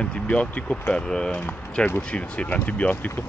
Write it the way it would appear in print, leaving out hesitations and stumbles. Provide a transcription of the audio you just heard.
Antibiotico per, cioè goccine, sì, l'antibiotico.